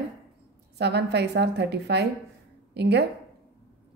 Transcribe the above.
7 5 are 35. இங்கே.